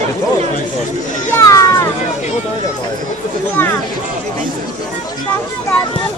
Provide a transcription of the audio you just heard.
Ja. Ja.